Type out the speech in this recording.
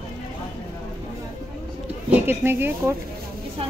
ये कितने की है कोट?